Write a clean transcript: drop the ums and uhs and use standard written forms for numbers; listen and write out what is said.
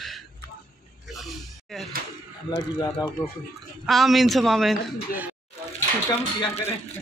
अल्लाह की ज़ात आपको खुश। आमीन सुम्मा आमीन। कम किया करें।